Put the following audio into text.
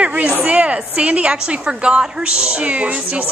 Resist. Sandy actually forgot her shoes. You